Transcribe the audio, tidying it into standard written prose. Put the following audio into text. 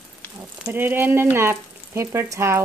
I'll put it in the paper towel.